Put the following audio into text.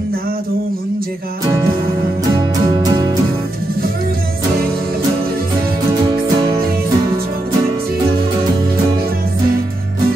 나도 문제가 아냐. 붉은색 푸른색 그 사이 상처가 닿지 않아. 노란색.